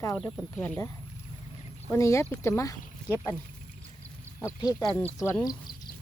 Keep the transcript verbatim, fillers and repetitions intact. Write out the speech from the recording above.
ก่าเด้อเพื่อนๆเด้อ วันนี้ยายพิกจะมาเก็บอัน เอาพริกอันสวน